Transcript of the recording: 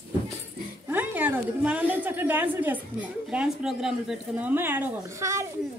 ఏడవద్దు. ఇప్పుడు మనందరం చక్కగా డ్యాన్సులు చేసుకుందాం, డ్యాన్స్ ప్రోగ్రాములు పెట్టుకుందాం అమ్మ, ఏడవకూడదు.